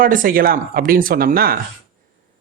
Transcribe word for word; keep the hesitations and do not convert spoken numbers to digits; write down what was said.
செய்யலாம் அப்படின்னு சொன்னோம்னா.